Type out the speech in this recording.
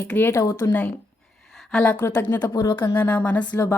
Create అవుతున్నాయి. అలా కృతజ్ఞతపూర్వకంగా నా మనసులో.